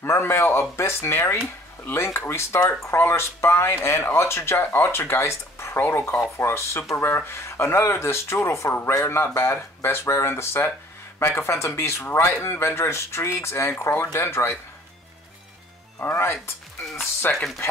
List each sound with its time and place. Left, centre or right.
0.0 s speech: left
16.0 s speech: left
17.2 s speech: left